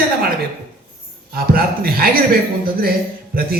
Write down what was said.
ಮಾಡಬೇಕು. ಆ ಪ್ರಾರ್ಥನೆ ಹೇಗಿರಬೇಕು ಅಂತಂದರೆ ಪ್ರತಿ.